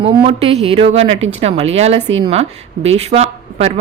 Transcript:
మమ్ముట్టి హీరోగా నటించిన మలయాళ సినిమా భీష్మ పర్వం.